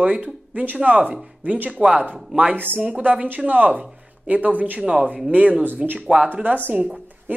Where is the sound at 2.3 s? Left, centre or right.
Right.